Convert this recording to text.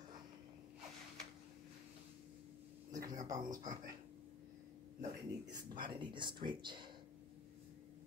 Look at my bones popping. No, they need this body need to stretch.